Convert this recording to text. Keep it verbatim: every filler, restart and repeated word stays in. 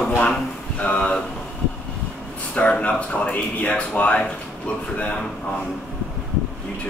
One uh, starting up, it's called A B X Y. Look for them on YouTube.